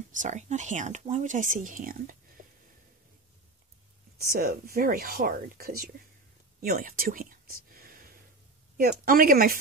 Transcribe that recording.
Sorry, not hand. Why would I say hand? It's very hard because you only have two hands. Yep, I'm gonna get my